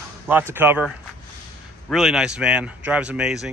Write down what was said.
Lots of cover. Really nice van. Drives amazing.